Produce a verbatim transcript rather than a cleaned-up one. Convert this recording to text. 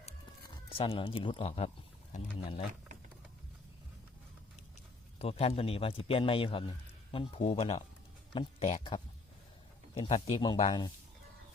สั้นแล้วมันจะหลุดออกครับหันให้นั่นเลย ตัวแผ่นตัวนี้ว่าจะเปลี่ยนใหม่อยู่ครับนี่มันผุไปแล้ว มันแตกครับ เป็นพลาสติกบางๆนี่